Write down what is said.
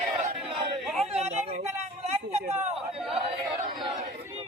వికలాంగుల ఐక్యత.